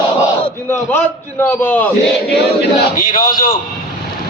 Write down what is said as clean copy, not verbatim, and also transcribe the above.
జిందాబాద్ జిందాబాద్. ఈరోజు.